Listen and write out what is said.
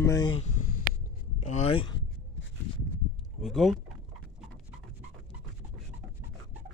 Man. All right. We go.